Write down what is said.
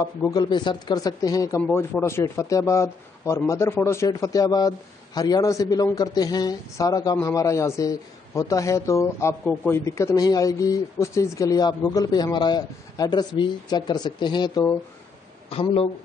आप गूगल पे सर्च कर सकते हैं कंबोज फोटोस्टेट फतेहाबाद और mother photostat Fatehabad Haryana से बिलोंग करते हैं। सारा काम हमारा यहाँ से होता है, तो आपको कोई दिक्कत नहीं आएगी। उस चीज़ के लिए आप गूगल पे हमारा एड्रेस भी चेक कर सकते हैं। तो हम लोग।